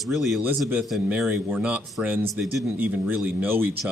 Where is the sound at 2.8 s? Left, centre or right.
Right.